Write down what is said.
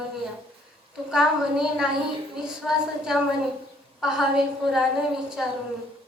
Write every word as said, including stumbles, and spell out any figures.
तुका म्हणे नाही विश्वास ज्या मनी, पहावे पुराण विचारुनी.